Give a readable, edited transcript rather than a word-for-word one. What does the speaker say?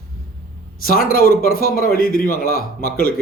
Sandra ஒரு பெர்ஃபார்மராக வெளியே தெரிவாங்களா மக்களுக்கு?